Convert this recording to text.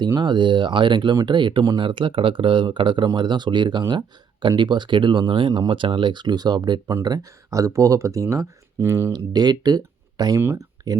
அது 1000 கிலோமீட்டரை 8 மணி நேரத்தில் கடக்கிற மாதிரி தான் சொல்லியிருக்காங்க. கண்டிப்பாக ஸ்கெடியூல் வந்தோடனே நம்ம சேனலில் எக்ஸ்க்ளூசிவாக அப்டேட் பண்ணுறேன். அது போக பார்த்திங்கன்னா டேட்டு, டைமு.